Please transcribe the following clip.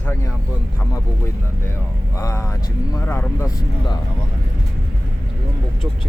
상에 한번 담아보고 있는데요. 와, 정말 아름답습니다. 지금 목적지.